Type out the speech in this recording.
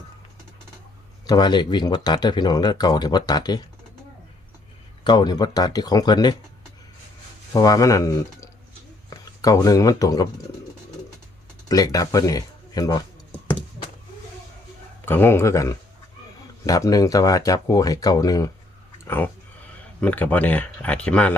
แต่ว่าเลขวิ่งบ่ตัดเด้อพี่น้องเด้อเก่านี่บ่ตัดเด้ เก่านี่บ่ตัดที่ของเพิ่นเด้ เพราะว่ามันนั่น91มันตรงกับ เลขดับเพิ่นนี่เห็นบ่ ก็งงคือกัน ดับหนึ่งแต่ว่าจับคู่ให้91เอา มันก็บ่แน่อาจสิมา